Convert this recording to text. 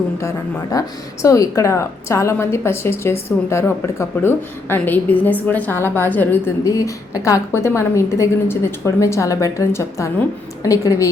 ఉంటారనమాట. సో ఇక్కడ చాలామంది పర్చేస్ చేస్తూ ఉంటారు అప్పటికప్పుడు. అండ్ ఈ బిజినెస్ కూడా చాలా బాగా జరుగుతుంది. కాకపోతే మనం ఇంటి దగ్గర నుంచి తెచ్చుకోవడమే చాలా బెటర్ అని చెప్తాను. అండ్ ఇక్కడ.